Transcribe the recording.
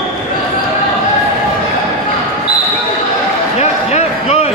Yeah, good.